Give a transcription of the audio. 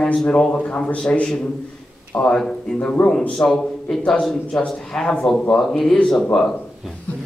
Transmit all the conversation in the room. So it doesn't just have a bug, it is a bug. Yeah.